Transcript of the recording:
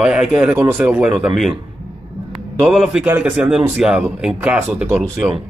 Hay que reconocer lo bueno también. Todos los fiscales que se han denunciado en casos de corrupción.